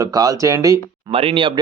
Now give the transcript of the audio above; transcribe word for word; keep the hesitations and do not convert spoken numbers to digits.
Call చేయండి. మరిన్ని update.